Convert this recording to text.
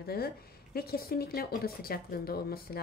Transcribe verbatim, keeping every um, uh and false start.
Ve kesinlikle oda sıcaklığında olması lazım.